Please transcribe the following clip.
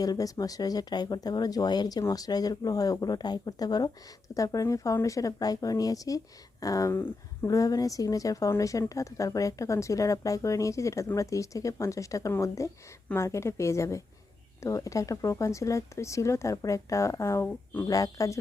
Gel base moisturiser try করতে পারো, জয়ের যে ময়শ্চারাইজারগুলো হয় ওগুলো ট্রাই করতে পারো। তো তারপরে আমি ফাউন্ডেশন অ্যাপ্লাই করে নিয়েছি, ব্লু হেভেনের সিগনেচার ফাউন্ডেশনটা। তো তারপরে একটা কনসিলার অ্যাপ্লাই করে নিয়েছি, যেটা তোমরা 30 থেকে 50 টাকার মধ্যে মার্কেটে পেয়ে যাবে। তো এটা একটা প্রো কনসিলার ছিল। তারপরে একটা ব্ল্যাক কাজল।